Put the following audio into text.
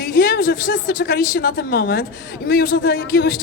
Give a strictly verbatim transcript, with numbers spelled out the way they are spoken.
I wiem, że wszyscy czekaliście na ten moment i my już od jakiegoś